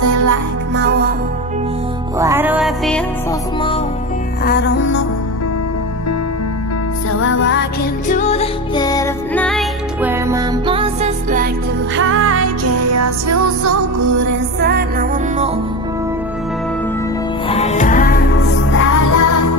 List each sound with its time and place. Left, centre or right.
0.0 s music: right
0.7 s music: right
2.1 s music: centre
4.5 s music: left
7.1 s music: left
8.1 s music: left; by 11.5 s right
12.0 s music: right
14.6 s music: right
17.5 s music: left
18.9 s music: left